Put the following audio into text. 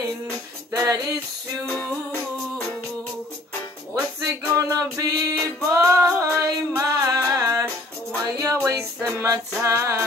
That it's you. What's it gonna be, boy, man? Why you wasting my time?